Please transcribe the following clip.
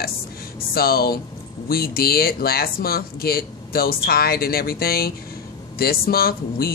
So we did last month get those tied and everything. This month we